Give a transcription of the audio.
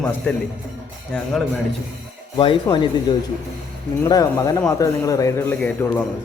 മസ്റ്റല്ലേ, ഞങ്ങൾ മേടിച്ചു. വൈഫും അനിയത്തിയും ചോദിച്ചു, നിങ്ങളുടെ മകനെ മാത്രമേ നിങ്ങൾ റൈഡറിൽ കയറ്റുള്ളൂ എന്ന്.